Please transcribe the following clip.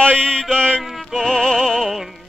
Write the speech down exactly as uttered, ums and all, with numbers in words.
Aiden con.